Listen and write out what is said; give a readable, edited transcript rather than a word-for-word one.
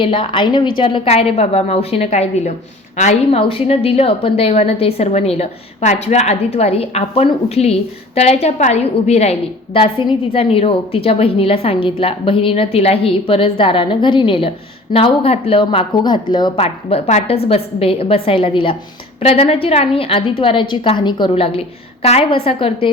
गेला. आईनं विचारलं, काय रे बाबा, मावशीनं काय दिलं? आई, मावशीनं दिलं पण दैवानं ते सर्व नेलं. पाचव्या आदितवारी आपण उठली, तळ्याच्या पाळी उभी राहिली. दासीने तिचा निरोप तिच्या बहिणीला सांगितला. बहिणीनं तिलाही परसदारानं घरी नेलं. न्हाऊ घातलं, माखू घातलं, पाटच बसायला दिला. प्रधानाची राणी आदितवाराची कहाणी करू लागली. काय वसा करते?